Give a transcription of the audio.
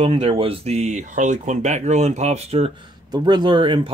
There was the Harley Quinn Batgirl Impopster, the Riddler